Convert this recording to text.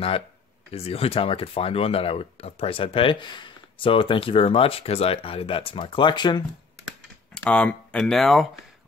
That is the only time I could find one that I would a price I'd pay. So thank you very much, because I added that to my collection. And now